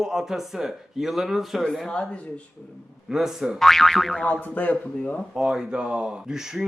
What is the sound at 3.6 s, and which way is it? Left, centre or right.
Speech, centre.